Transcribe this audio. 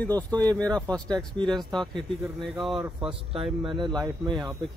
दोस्तों ये मेरा फर्स्ट एक्सपीरियंस था खेती करने का और फर्स्ट टाइम मैंने लाइफ में यहाँ पे।